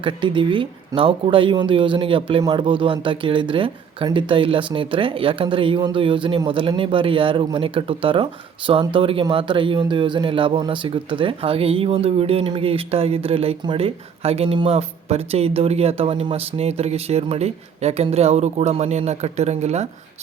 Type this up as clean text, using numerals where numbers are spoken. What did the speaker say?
ಕಟ್ಟಿದ್ದೀವಿ, ನಾವು ಕೂಡ ಈ ಒಂದು ಯೋಜನೆಗೆ ಅಪ್ಲೈ ಮಾಡ್ಬೋದು ಅಂತ ಕೇಳಿದರೆ ಖಂಡಿತ ಇಲ್ಲ ಸ್ನೇಹಿತರೆ. ಯಾಕಂದರೆ ಈ ಒಂದು ಯೋಜನೆ ಮೊದಲನೇ ಬಾರಿ ಯಾರು ಮನೆ ಕಟ್ಟುತ್ತಾರೋ ಸೊ ಅಂಥವರಿಗೆ ಮಾತ್ರ ಈ ಒಂದು ಯೋಜನೆ ಲಾಭವನ್ನು ಸಿಗುತ್ತದೆ. ಹಾಗೆ ಈ ಒಂದು ವಿಡಿಯೋ ನಿಮಗೆ ಇಷ್ಟ ಆಗಿದ್ದರೆ ಲೈಕ್ ಮಾಡಿ, ಹಾಗೆ ನಿಮ್ಮ ಪರಿಚಯ ಇದ್ದವರಿಗೆ ಅಥವಾ ನಿಮ್ಮ ಸ್ನೇಹಿತರಿಗೆ ಶೇರ್ ಮಾಡಿ. ಯಾಕೆಂದರೆ ಅವರು ಕೂಡ ಮನೆಯನ್ನು ಕಟ್ಟಿರಂಗಿಲ್ಲ.